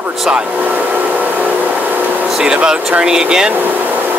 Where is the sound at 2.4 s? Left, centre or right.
Centre.